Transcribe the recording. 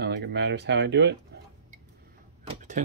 Not like it matters how I do it.